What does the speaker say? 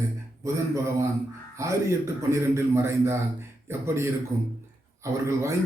புதன் பகவான் 6, 8, 12 மறைந்தால் எப்படி இருக்கும்? அவர்கள் வாங்கி